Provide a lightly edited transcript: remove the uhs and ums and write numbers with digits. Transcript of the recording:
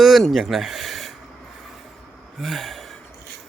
นอย่างไร